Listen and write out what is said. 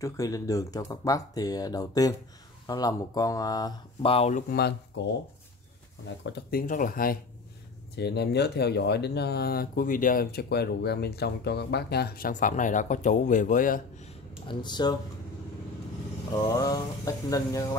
Trước khi lên đường cho các bác thì đầu tiên nó là một con bao Luckman cổ. Con này có chất tiếng rất là hay. Thì anh em nhớ theo dõi đến cuối video, em sẽ quay rượu bên trong cho các bác nha. Sản phẩm này đã có chủ về với anh Sơn ở Bắc Ninh nha các bác.